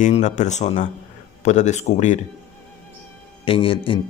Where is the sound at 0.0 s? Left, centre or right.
Left.